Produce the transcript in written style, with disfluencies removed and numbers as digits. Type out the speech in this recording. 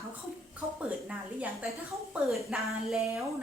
เขาเปิดนานหรือยังแต่ถ้าเขาเปิดนานแล้ว